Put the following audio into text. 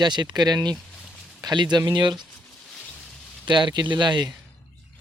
ज्या शेतकऱ्यांनी खाली जमिनीवर तयार केलेलं आहे.